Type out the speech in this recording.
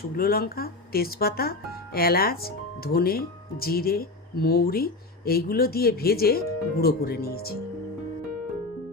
শুকনো লঙ্কা, তেজপাতা, এলাচ, ধনে, জিরে, মৌরি এইগুলো দিয়ে ভেজে গুঁড়ো করে নিয়েছি।